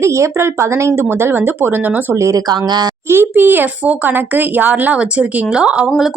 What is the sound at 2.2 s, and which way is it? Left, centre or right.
Speech, right.